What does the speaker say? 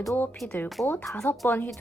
높이 들고 5번.